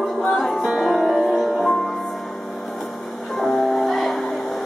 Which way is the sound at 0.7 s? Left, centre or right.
Centre.